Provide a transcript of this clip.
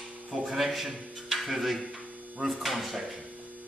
for connection to the roof corner section.